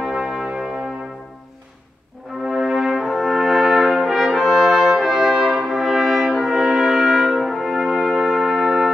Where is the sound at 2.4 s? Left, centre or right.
Centre.